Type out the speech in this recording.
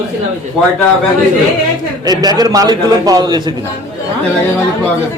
কয়টা ব্যাগ ছিল? এই ব্যাগের মালিকগুলো পাওয়া গেছে কিনা? একটা ব্যাগের মালিক পাওয়া গেছে।